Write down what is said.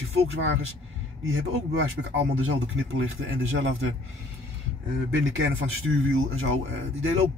Volkswagens, die hebben ook bij wijze van spreken allemaal dezelfde knipperlichten en dezelfde binnenkern van het stuurwiel en zo. Die delen ook.